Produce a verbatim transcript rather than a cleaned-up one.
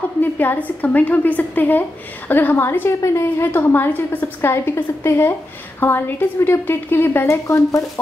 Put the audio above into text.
अपने प्यारे से कमेंट हमें भेज सकते हैं। अगर हमारे चैनल पर नए हैं तो हमारे चैनल को सब्सक्राइब भी कर सकते हैं। हमारे latest video update के लिए बेल आइकॉन पर।